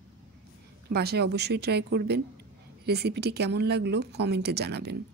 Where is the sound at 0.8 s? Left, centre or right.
Right.